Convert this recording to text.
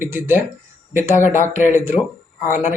ಬಿದ್ದಿದ್ದೆ. ಬಿದ್ದಾಗ ಡಾಕ್ಟ್ರ್ ಹೇಳಿದರು ನನಗೆ.